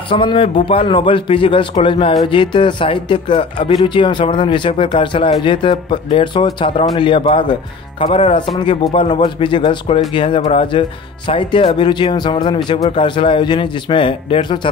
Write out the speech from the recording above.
राजसमंद में Bhupal Nobles PG girls college में आयोजित साहित्यिक अभिरुचि एवं संवर्धन विषय पर कार्यशाला आयोजित, 150 छात्राओं ने लिया भाग। खबर है राजसमंद के Bhupal Nobles PG girls college की है, जहां पर आज साहित्य अभिरुचि एवं संवर्धन विषय पर कार्यशाला आयोजित है, जिसमें 150।